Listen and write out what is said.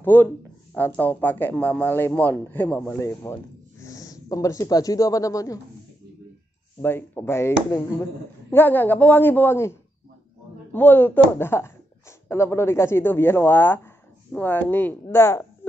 Sabun atau pakai Mama Lemon. Mama Lemon. Pembersih baju itu apa namanya? Baik, baik. Enggak, pewangi, pewangi. Molto, dah. Kalau perlu dikasih itu biar wangi. Dah.